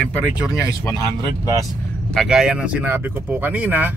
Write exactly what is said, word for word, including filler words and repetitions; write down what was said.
Temperature niya is one hundred plus. Kagaya ng sinabi ko po kanina.